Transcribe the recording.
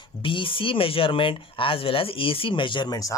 BC measurement as well as AC measurements.